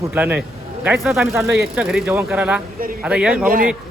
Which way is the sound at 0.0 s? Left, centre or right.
Centre.